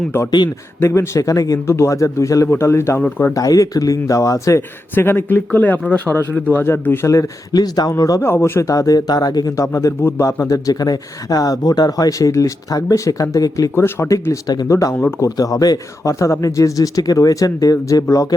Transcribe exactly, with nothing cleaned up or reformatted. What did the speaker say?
Dot in. দেখবেন সেখানে কিন্তু দু হাজার দুই সালে voter list download করার ডাইরেক্ট লিঙ্ক দেওয়া আছে। সেখানে ক্লিক করলে আপনারা সরাসরি দু হাজার দুই সালের লিস্ট ডাউনলোড হবে। অবশ্যই তাদের তার আগে কিন্তু আপনাদের বুথ বা আপনাদের যেখানে ভোটার হয় সেই লিস্ট থাকবে, সেখান থেকে ক্লিক করে সঠিক লিস্টটা কিন্তু ডাউনলোড করতে হবে। অর্থাৎ আপনি যে ডিস্ট্রিক্টে রয়েছেন, যে ব্লকে।